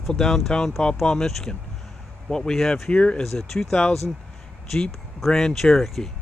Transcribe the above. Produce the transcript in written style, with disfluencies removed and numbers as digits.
Downtown Paw Paw, Michigan. What we have here is a 2000 Jeep Grand Cherokee.